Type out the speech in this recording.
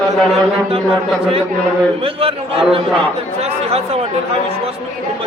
जनता पार्टीचे उमेदवार निवडून आणण्यामध्ये त्यांचा सिंहाचा वाटेल हा विश्वास मी कुटुंबाच्या.